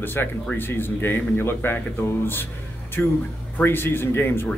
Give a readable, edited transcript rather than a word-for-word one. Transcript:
The second preseason game, and you look back at those two preseason games were